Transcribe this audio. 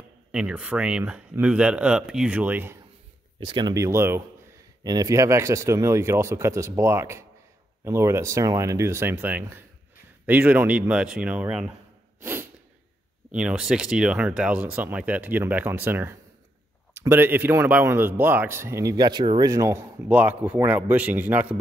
in your frame, move that up. Usually it's going to be low. And if you have access to a mill, you could also cut this block and lower that center line and do the same thing. They usually don't need much, you know, around, you know, 60 to 100,000, something like that, to get them back on center. But if you don't want to buy one of those blocks and you've got your original block with worn out bushings, you knock the